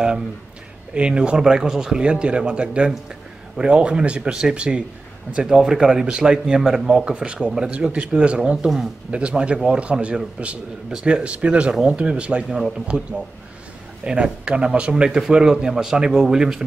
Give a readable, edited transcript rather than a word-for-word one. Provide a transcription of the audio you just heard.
En hoe gaan gebruik ons ons geleenthede, want ek dink oor die algemeen is die persepsie in Suid-Afrika dat die besluitnemer maak 'n verskil, maar dit is ook die spelers rondom, dit is maar eintlik waar dit gaan, is die spelers rondom die besluitnemer wat hom goed maak. En ek kan nou maar sommer net 'n voorbeeld neem, maar Sonny Bill Williams van